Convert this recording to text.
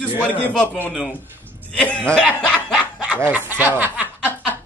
Just want to give up on them. That's tough.